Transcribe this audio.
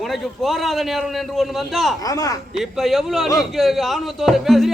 உனக்கு போராத நேரம் என்று ஒண்ணு வந்தா ஆமா. இப்ப எவ்வளவு நீ ஆணவத்தோட பேசுறிய.